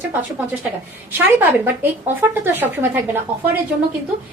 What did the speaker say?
550 টাকা শাড়ি পাবেন, বাট এই অফারটা তো আর সবসময় থাকবে না। অফারের জন্য কিন্তু।